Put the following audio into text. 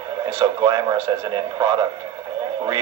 And so glamorous as an end product.